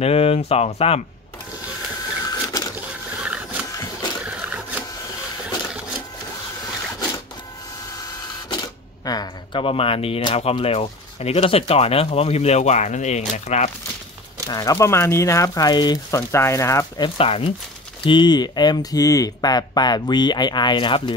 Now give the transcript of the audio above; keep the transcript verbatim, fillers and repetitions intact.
หนึ่ง สอง สาม อ่าก็ประมาณนี้นะครับความเร็ว อันนี้ก็จะเสร็จก่อนนะเพราะว่ามันพิมพ์เร็วกว่านั่นเองนะครับ อ่าก็ประมาณนี้นะครับ ใครสนใจนะครับ Epson ที เอ็ม ที แปดแปด วี ไอ ไอ นะครับหรือ